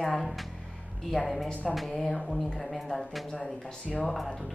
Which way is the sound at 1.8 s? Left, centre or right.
Centre.